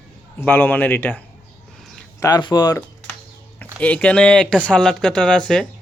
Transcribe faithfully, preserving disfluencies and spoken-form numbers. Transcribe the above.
ভালো মানের এটা। তারপর এখানে একটা সালাদ কাটার আছে।